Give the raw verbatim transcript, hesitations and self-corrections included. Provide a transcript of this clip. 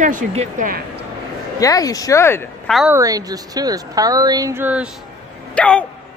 I should get that. Yeah, you should. Power Rangers too. There's Power Rangers. Go!